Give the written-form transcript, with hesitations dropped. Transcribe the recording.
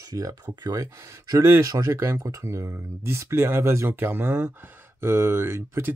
Suis à procurer. Je l'ai échangé quand même contre une display Invasion Carmin, une petite.